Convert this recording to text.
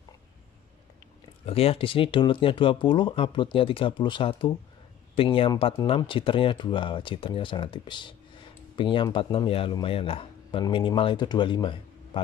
Oke ya, di sini downloadnya 20, uploadnya 31, pingnya 46, jitternya 2, jitternya sangat tipis. Pingnya 46 ya lumayan lah, minimal itu 25 ya.